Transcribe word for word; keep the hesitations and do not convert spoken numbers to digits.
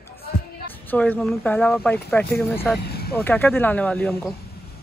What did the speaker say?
सो इस मम्मी पहला बार बाइक बैठेगी मेरे साथ, और क्या क्या दिलाने वाली है हमको?